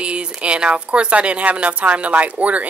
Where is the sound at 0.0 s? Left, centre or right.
Right.